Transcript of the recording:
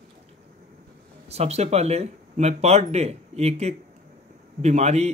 सबसे पहले मैं पर डे एक एक बीमारी।